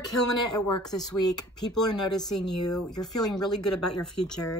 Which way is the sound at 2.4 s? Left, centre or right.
Left.